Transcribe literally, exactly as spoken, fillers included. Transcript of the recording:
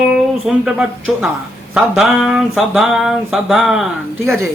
শুনতে পাচ্ছ না? সাবধান সাবধান সাবধান, ঠিক আছে।